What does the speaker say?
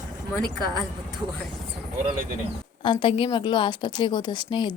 Monica Albato. ಊರಲ್ಲಿದ್ದೀನಿ. ನನ್ನ ತಂಗಿ ಮಗಳು ಆಸ್ಪತ್ರೆಗೆ ಹೋದಷ್ಟೇ.